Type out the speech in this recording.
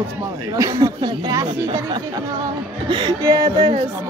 Bylo to moc krásný tady všechno. Je, to je hezký.